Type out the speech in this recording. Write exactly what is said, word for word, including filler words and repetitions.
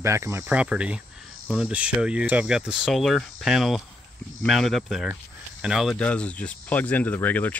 Back of my property, I wanted to show you. So I've got the solar panel mounted up there, and all it does is just plugs into the regular